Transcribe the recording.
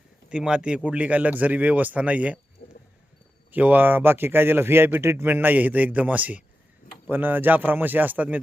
ती माती, कुठली काय लक्झरी व्यवस्था नाही आहे किंवा बाकी काय त्याला VIP treatment नाही आहे इथं एकदम अशी. पण जाफरा म्हशी असतात. मी.